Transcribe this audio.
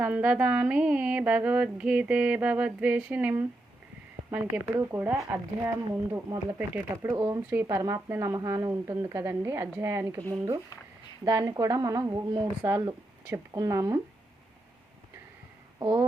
సందదామి భగవద్గీతే భవద్వేషిణిం. మనకి ఎప్పుడూ కూడా అధ్యాయం ముందు మొదలుపెట్టేటప్పుడు ఓం శ్రీ పరమాత్మ నమః అని ఉంటుంది కదండి అధ్యాయానికి ముందు, దాన్ని కూడా మనం 3 సార్లు చెప్పుకున్నాము.